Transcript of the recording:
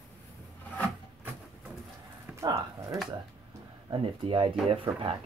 Ah, there's a nifty idea for packaging.